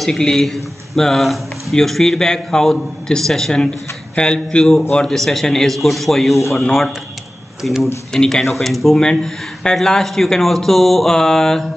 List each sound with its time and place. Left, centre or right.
0.0 s speech: centre